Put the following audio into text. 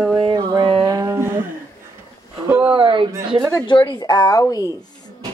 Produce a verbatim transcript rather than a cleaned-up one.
The way around. Poor, look at Jordy's owies.